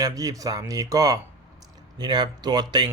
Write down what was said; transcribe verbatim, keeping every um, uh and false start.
นะครับยี่สิบสามนี้ก็ นี่นะครับตัวเต็ง